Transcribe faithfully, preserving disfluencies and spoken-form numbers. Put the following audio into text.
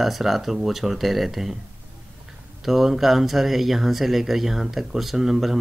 असरात वो छोड़ते रहते हैं। तो उनका आंसर है यहाँ से लेकर यहाँ तक। Question number.